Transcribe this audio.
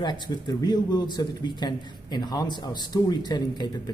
With the real world so that we can enhance our storytelling capability.